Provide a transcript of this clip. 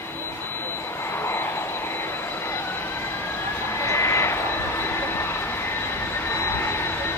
(no speech)